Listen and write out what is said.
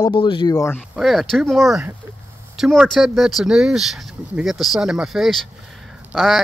Gullible as you are. Oh yeah, two more tidbits of news. Let me get the sun in my face. I